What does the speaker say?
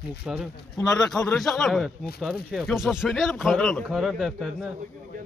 Muhtarım. Bunları da kaldıracaklar mı? Evet, muhtarım şey yapacak. Yoksa söyleyelim kaldıralım. Karar defterine.